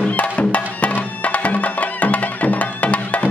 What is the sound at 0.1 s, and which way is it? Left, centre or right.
Music, left.